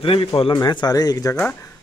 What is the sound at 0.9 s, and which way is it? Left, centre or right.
Speech, left.